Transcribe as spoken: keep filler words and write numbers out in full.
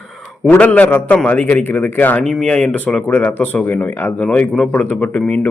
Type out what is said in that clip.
உடலில் ரத்தம் அதிகரிக்கிறதுக்கு அனிமியா என்று சொல்லக்கூடிய ரத்த சோகை நோய், அந்த நோய் குணப்படுத்தப்பட்டு மீண்டும்.